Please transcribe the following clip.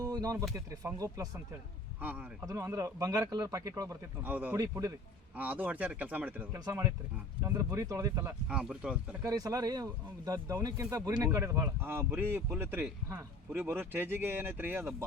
ಇನ್ನೊಂದು ಬರ್ತೈತ್ರಿ, ಫಂಗೋ ಪ್ಲಸ್ ಅಂತೇಳಿ. ಹಾಂ ಹಾಂ ರೀ. ಅದನ್ನು ಅಂದ್ರೆ ಬಂಗಾರ ಕಲರ್ ಪ್ಯಾಕೆಟ್ ಒಳಗೆ ಬರ್ತೈತಿ ನೋಡಿ. ಹೌದು. ಪುಡಿ ಪುಡಿ ರೀ. ಹಾಂ, ಅದು ಹೊಡ್ಸ್ಯಾರ, ಕೆಲಸ ಮಾಡ್ತೀರಿ ಅದು. ಕೆಲಸ ಮಾಡೈತ್ರಿ. ಅಂದ್ರೆ ಬುರಿ ತೊಳೆದಿತ್ತಲ್ಲ. ಹಾಂ, ಬುರಿ ತೊಳೆದತ್ತಲ್ಲ. ಯಾಕಂದ್ರೆ ಈ ಸಲ ರೀ ದವನಿಕ್ಕಿಂತ ಬುರಿನೇ ಕಡಿದ ಭಾಳ. ಹಾಂ, ಬುರಿ ಫುಲ್ ಇತ್ರಿ. ಬುರಿ ಬರೋ ಸ್ಟೇಜಿಗೆ ಏನೈತ್ರಿ ಅದು.